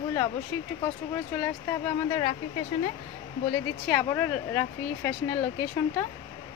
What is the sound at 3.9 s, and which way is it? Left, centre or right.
Speech, centre.